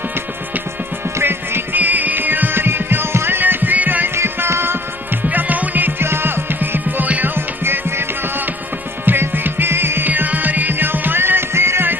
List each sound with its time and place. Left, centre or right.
1.2 s music: right
4.1 s music: right
5.3 s music: right
7.1 s music: right
7.3 s music: right
9.0 s music: right
10.0 s music: right